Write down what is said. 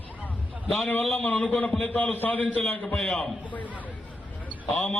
దానివల్ల మనం అనుకున్న ఫలితాలు సాధించలేకపోయాం.